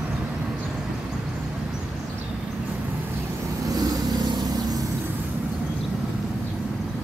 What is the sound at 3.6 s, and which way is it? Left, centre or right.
Vehicle, right.